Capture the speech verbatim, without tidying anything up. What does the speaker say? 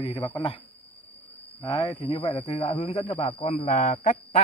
Gì thì bà con làm. Đấy, thì như vậy là tôi đã hướng dẫn cho bà con là cách tạo.